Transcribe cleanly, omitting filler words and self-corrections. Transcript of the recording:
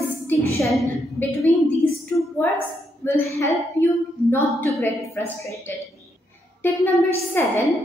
Distinction between these two works will help you not to get frustrated. Tip number 7.